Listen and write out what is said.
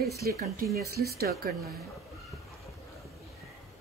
इसलिए continuously stir करना है।